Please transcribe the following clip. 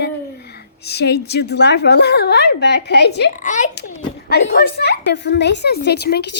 Şey cadılar falan var Berkaycığım. Hadi koş sen. Tarafında ise seçmek için.